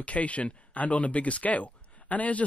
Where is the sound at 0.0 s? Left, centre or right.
Left.